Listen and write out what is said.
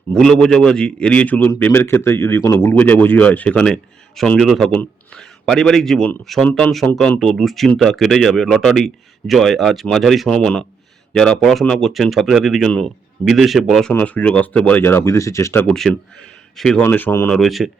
ভুল বোঝাবুঝি এড়িয়ে চলুন। প্রেমের ক্ষেত্রে যদি কোনো ভুল বোঝাবুঝি হয় সেখানে সংযত থাকুন। পারিবারিক জীবন, সন্তান সংক্রান্ত দুশ্চিন্তা কেটে যাবে। লটারি জয় আজ মাঝারি সম্ভাবনা। যারা পড়াশোনা করছেন ছাত্রছাত্রীদের জন্য বিদেশে পড়াশোনার সুযোগ আসতে পারে। যারা বিদেশে চেষ্টা করছেন সেই ধরনের সম্ভাবনা রয়েছে।